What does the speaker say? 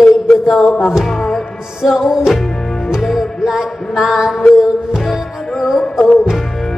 With all my heart and soul, love like mine will never grow old.